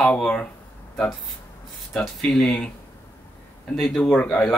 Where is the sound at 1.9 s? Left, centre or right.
Centre.